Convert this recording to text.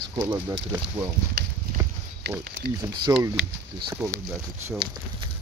Color method as well, or even solely this color method. So.